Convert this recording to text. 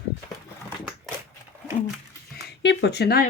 І починаю.